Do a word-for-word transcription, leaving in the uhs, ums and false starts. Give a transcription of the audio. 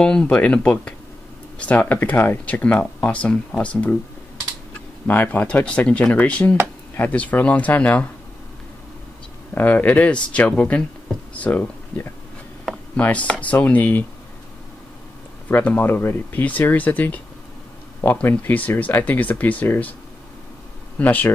But in a book style Epik High. Check them out. Awesome, awesome group. My iPod Touch, second generation. Had this for a long time now. Uh, it is jailbroken, so yeah. My Sony, forgot the model already. P series, I think. Walkman P series. I think it's the P series. I'm not sure.